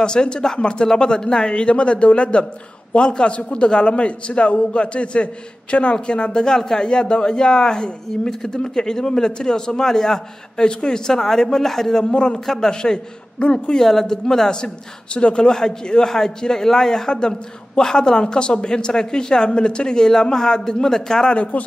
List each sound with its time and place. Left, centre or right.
0.0 s a man's voice: left
8.3 s a man's voice: centre; by 13.7 s left
13.7 s a man's voice: centre
21.4 s speech: left